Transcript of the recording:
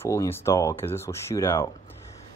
Fully installed, because this will shoot out.